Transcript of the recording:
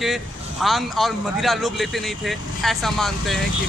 के भांग और मदिरा लोग लेते नहीं थे, ऐसा मानते हैं कि।